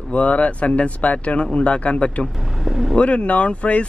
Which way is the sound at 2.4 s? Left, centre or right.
Centre.